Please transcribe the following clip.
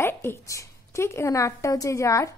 H, ঠিক? এখানে আরটা হচ্ছে যে আর।